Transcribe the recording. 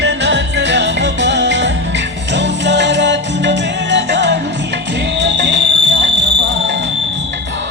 नाचरा हवा, संसारातून वेळ काढून खेळ खेळूया नवा.